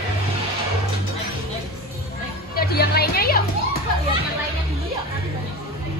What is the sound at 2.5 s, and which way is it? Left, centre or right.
Music, left.